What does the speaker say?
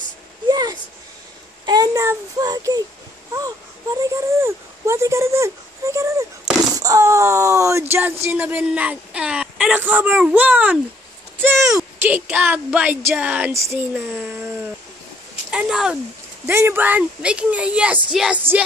Yes. And now fucking, oh, what I gotta do? What I gotta do? What I gotta do? Oh, John Cena been knocked out. And a cover, 1, 2, kick out by John Cena. And now Daniel Bryan making a yes, yes, yes.